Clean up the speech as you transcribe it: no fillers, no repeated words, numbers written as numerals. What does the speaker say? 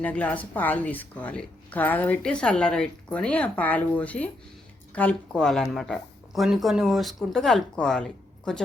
చిన్న గ్లాసు పాలు తీసుకోవాలి. కాగబెట్టి చల్లార పెట్టుకొని ఆ పాలు పోసి కలుపుకోవాలన్నమాట. కొన్ని కొన్ని పోసుకుంటూ కలుపుకోవాలి. కొంచెం.